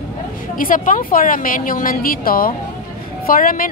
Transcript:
Isa pang foramen yung nandito, foramen.